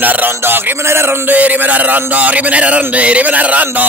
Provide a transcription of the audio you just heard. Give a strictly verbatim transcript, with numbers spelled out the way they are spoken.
Rondo,